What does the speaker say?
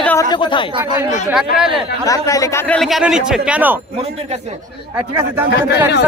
হচ্ছে কোথায়? কাকরাইলে। কাকরাইলে কেন নিচ্ছেন? কেন? ঠিক আছে।